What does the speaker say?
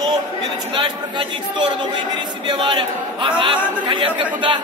И начинаешь проходить в сторону, выбери себе, Варя. Ага, коленка куда?